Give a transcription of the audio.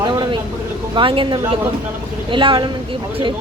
உணவை வாங்கி எல்லா வளமும் பெற்று.